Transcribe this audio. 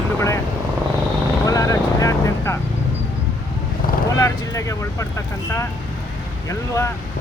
ಬಂಧುಗಳೇ, ಕೋಲಾರ ಜಿಲ್ಲೆಯಾದ್ಯಂತ ಕೋಲಾರ ಜಿಲ್ಲೆಗೆ ಒಳಪಡ್ತಕ್ಕಂಥ ಎಲ್ಲ.